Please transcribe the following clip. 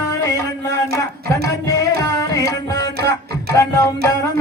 நானே நன்னான்னா தன்னே நானே நன்னான்னா தன்னம்.